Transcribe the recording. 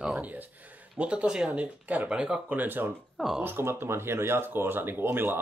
Ihan jees. Mutta tosiaan niin Kärpänen kakkonen, se on uskomattoman hieno jatko-osa niin kuin omilla.